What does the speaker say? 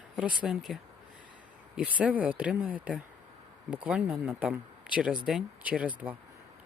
Рослинки. І все ви отримаєте буквально там через день, через два.